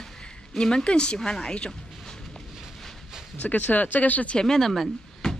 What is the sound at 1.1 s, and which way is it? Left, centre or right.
Speech, centre.